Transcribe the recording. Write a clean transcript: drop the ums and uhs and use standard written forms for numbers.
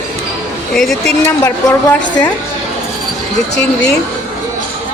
এই যে 3 নাম্বার পর্ব আসছে, যে চিংড়ি।